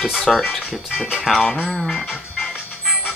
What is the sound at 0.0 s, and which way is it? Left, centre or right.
Speech, centre.